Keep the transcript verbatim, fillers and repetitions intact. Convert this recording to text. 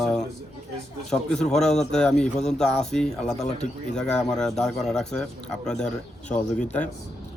সব কিছুর পরেও যাতে আমি এই পর্যন্ত আসি, আল্লাহ তাআলা ঠিক এই জায়গায় আমার দাঁড় করা রাখছে আপনাদের সহযোগিতায়।